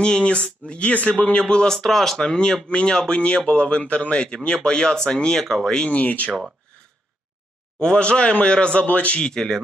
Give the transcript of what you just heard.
Если бы мне было страшно, меня бы не было в интернете. Мне бояться некого и нечего. Уважаемые разоблачители,